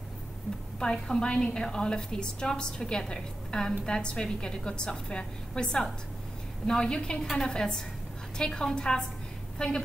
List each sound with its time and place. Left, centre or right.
0.7 s a woman's voice: centre